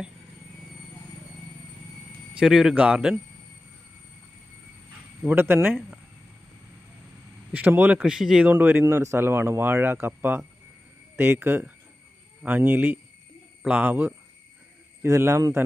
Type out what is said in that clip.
ചെറിയൊരു ഗാർഡൻ. ഇവിടെ തന്നെ ഇഷ്ടംപോലെ കൃഷി ചെയ്തുകൊണ്ട് വരുന്ന ഒരു സ്ഥലമാണ്. വാഴ, കപ്പ, തേക്ക്, ആഞ്ഞിലി, പ്ലാവ് ഇതെല്ലാം തന്നെ.